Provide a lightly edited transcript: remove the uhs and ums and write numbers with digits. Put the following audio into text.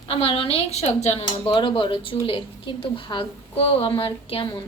আমার অনেক শখ জানো না বড় বড় চুলের, কিন্তু ভাগ্য আমার কেমন।